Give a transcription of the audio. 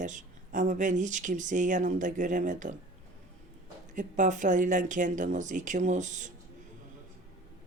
Ama ben hiç kimseyi yanımda göremedim. Hep Bafra ile kendimiz, ikimiz.